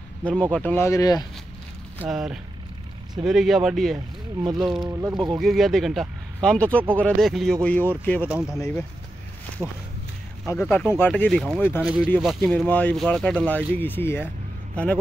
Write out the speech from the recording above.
नरमो काटण लाग रहा है। और सवेरे गया बाड़ी है, मतलब लगभग हो गई होगी आधे घंटा। काम तो चोखो करे, देख लियो कोई और के बताऊँ थाने इबे। तो आगे काटूँ, काट के दिखाऊंगा थाने वीडियो। बाकी मेरे माँ इब गाल काढण लाग जाएगी, इसी है थाने।